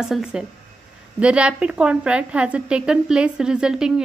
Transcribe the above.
Muscle cell. The rapid contract has taken place, resulting.